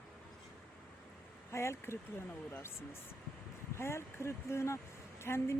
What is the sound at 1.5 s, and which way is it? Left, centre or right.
A woman's voice, left.